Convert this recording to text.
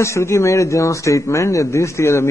Shruti made a general statement that these three are the